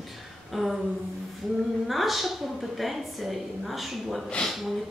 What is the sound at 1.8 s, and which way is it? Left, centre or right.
A woman's voice, centre.